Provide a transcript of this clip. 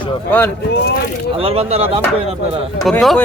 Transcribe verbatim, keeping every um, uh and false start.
আল্লাহর বান্দারা দাম কইেন আপনারা। কত?